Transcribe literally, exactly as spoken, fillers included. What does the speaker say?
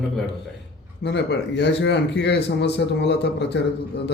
लढत आहे. नाही नाही पण याशिवाय आणखी काही समस्या तुम्हाला आता प्रचारात?